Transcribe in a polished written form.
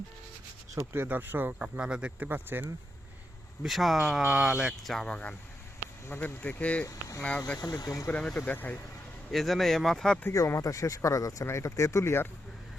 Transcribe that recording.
সুপ্রিয় দর্শক, আপনারা দেখতে পাচ্ছেন বিশাল এক চা বাগান। আপনাদের দেখে না দেখালে জুম করে আমি একটু দেখাই। এ যেন এ মাথা থেকে ও মাথা শেষ করা যাচ্ছে না। এটা তেঁতুলিয়ার।